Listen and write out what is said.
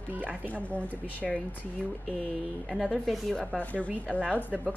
I think I'm going to be sharing to you another video about the read alouds, the books.